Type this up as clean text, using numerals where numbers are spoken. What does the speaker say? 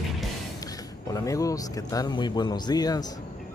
Hola amigos, ¿qué tal? Muy buenos días.